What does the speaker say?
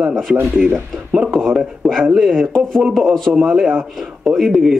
Aflaantayda. Marka hore waxaan leeyahay qof walba oo Soomaali ah oo i dhegeysta.